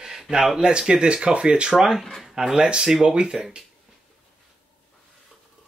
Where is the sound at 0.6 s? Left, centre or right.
Right.